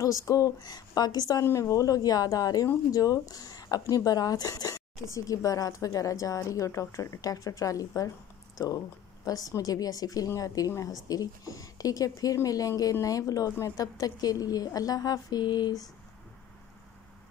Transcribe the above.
उसको पाकिस्तान में वो लोग याद आ रहे हों जो अपनी बारात, किसी की बारात वगैरह जा रही हो ट्रैक्टर ट्राली पर। तो बस मुझे भी ऐसी फीलिंग आती रही, मैं हंसती रही। ठीक है, फिर मिलेंगे नए व्लॉग में, तब तक के लिए अल्लाह हाफिज़।